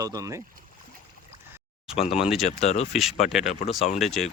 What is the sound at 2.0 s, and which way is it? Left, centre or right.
Speech, left.